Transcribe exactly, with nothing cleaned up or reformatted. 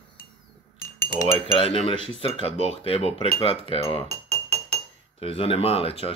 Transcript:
Ovaj kraj ne mreš istrkat, bog tebo, prekratka je ova. To je iz one male čaše.